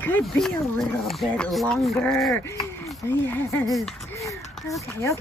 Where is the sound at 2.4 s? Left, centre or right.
Centre.